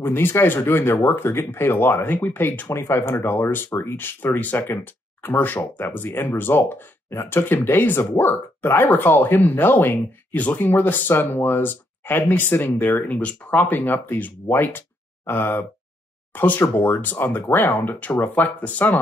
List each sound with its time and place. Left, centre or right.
0.0 s speech: left